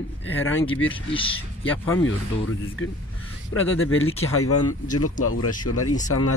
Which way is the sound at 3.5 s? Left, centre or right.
Left.